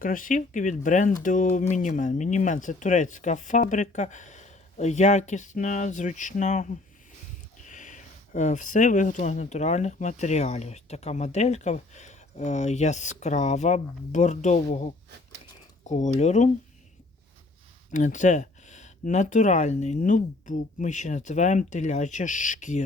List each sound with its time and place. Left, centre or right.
0.0 s speech: left
15.9 s speech: left
17.9 s speech: left